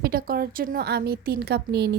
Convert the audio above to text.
এটা করার জন্য আমি 3 কাপ নিয়ে।